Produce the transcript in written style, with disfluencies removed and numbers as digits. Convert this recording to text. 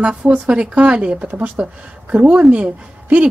На фосфоре калия, потому что кроме